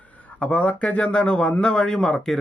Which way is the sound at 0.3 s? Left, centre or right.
Left.